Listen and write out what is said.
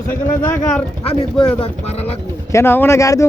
সাইকেলে যাক আর পানিত বয়ে যাক, ভাড়া লাগবে। কেন ওনার গাড়ি?